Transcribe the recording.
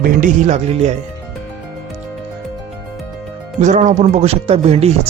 भेंडी ही लागलेली आहे. मित्रांनो, आपण बघू शकता भेंडी ही.